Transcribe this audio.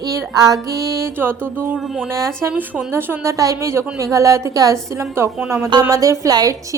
এর আগে যতদূর মনে আছে আমি সন্ধ্যা সন্ধ্যা টাইমে যখন মেঘালয় থেকে আসছিলাম তখন আমাদের ফ্লাইট ছিল।